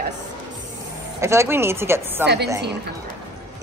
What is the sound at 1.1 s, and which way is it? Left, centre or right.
A woman's voice, centre.